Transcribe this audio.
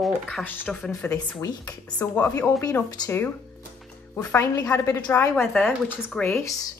Cash stuffing for this week. So what have you all been up to? We've finally had a bit of dry weather, which is great.